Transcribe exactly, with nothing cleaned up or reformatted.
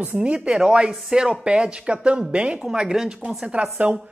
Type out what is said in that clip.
Niterói, Seropédica, também com uma grande concentração.